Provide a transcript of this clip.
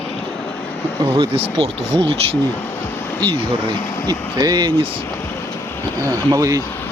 Види спорту, вуличні ігри, і теніс малий.